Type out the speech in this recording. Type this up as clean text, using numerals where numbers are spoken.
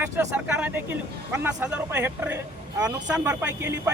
महाराष्ट्र सरकारने देखील 50,000 रुपये हेक्टर नुकसान भरपाई केली पाहिजे.